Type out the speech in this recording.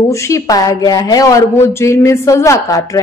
दोषी पाया गया है और वो जेल में सजा काट रहे।